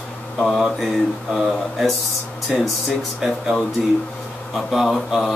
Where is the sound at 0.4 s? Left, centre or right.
Centre.